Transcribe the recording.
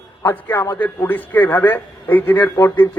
আজকে আমাদের পুলিশকে এভাবে এই দিনের পর দিন।